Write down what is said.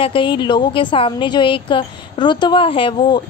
कहीं लोगों के सामने जो एक रुतबा है वो।